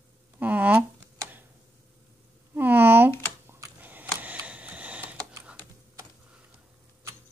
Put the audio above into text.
Aww. Aww.